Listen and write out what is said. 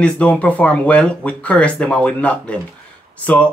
Don't perform well, we curse them and we knock them. So